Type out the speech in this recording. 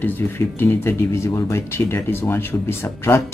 Is 15 is the divisible by 3, that is 1 should be subtracted.